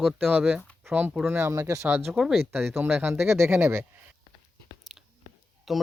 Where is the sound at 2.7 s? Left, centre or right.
Right.